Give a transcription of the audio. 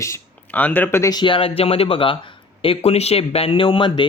आंध्र प्रदेश या राज्यामध्ये बघा 1992मध्ये.